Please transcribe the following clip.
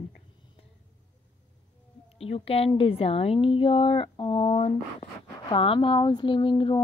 You can design your own farmhouse living room.